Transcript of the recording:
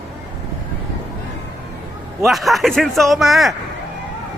ว้ายเซนโซมา